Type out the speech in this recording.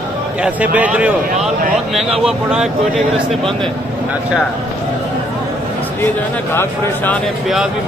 कैसे बेच रहे हो? माल बहुत महंगा हुआ पड़ा है, क्वेटे के रास्ते बंद है। अच्छा, इसलिए जो है ना ग्राहक परेशान है, प्याज भी।